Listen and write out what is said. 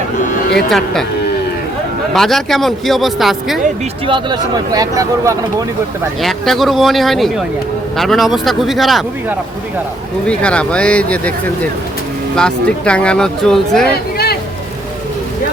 এই চারটা। বাজার কেমন, কি অবস্থা আজকে? এই বৃষ্টি বাদলের সময় একটা করবো, এখনো বউনি করতে পারি। একটা গরু বহনি হয়নি? বউনি হয়নি এখনো। তার মানে অবস্থা খুবই খারাপ। খুবই খারাপ, খুবই খারাপ। খুবই খারাপ। এই যে দেখছেন যে প্লাস্টিক টাঙানো চলছে।